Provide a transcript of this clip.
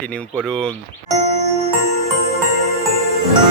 Continue করুন।